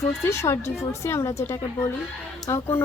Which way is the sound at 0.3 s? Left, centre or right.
Left.